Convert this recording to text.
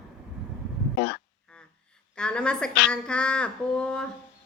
ค่ะ กราบนมัสการค่ะปู่